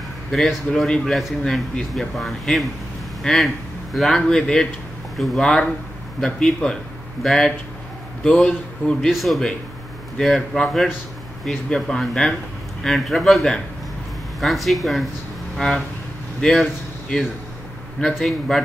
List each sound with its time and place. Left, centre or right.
0.3 s speech: centre
9.0 s speech: centre
18.0 s speech: centre